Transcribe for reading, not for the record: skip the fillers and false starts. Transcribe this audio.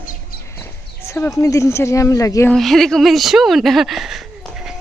सब अपनी दिनचर्या में लगे हुए हैं। देखो मैं ना।